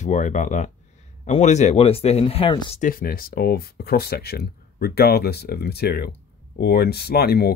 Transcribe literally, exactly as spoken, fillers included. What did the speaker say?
To worry about that. And what is it? Well, it's the inherent stiffness of a cross-section, regardless of the material, or in slightly more